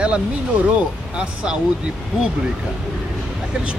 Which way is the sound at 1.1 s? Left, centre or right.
Centre.